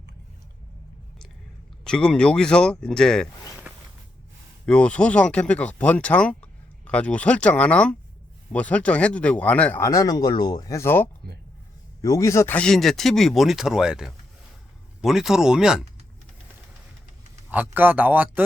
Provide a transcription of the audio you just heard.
지금 여기서 이제 요 소소한 캠핑카 번창 가지고 설정 안함, 뭐 설정해도 되고 안 하는 걸로 해서 여기서 다시 이제 TV 모니터로 와야 돼요. 모니터로 오면 아까 나왔던